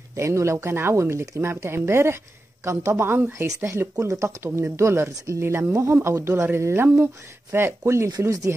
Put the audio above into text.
لأنه لو كان عوم الاجتماع بتاع امبارح كان طبعا هيستهلك كل طاقته من ال dollars اللي لمهم أو الدولار اللي لمه، فكل الفلوس دي.